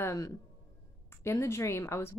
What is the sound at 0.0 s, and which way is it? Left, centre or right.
Speech, left.